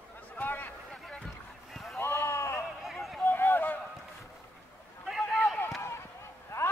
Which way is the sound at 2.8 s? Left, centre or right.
Centre.